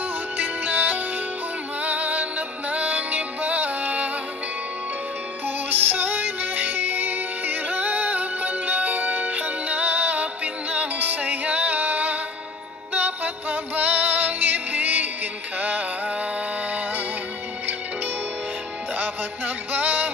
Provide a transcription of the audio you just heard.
At humanap ng iba. Puso'y nahihirapan na hanapin ang saya. Dapat pa bang ibigin ka? Dapat na bang